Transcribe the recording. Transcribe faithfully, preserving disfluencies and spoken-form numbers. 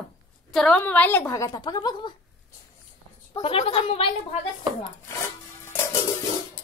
चोरवा मोबाइल लेके भागा था, पकड़ पकड़ पकड़ पकड़ मोबाइल लेके भागा चोरवा।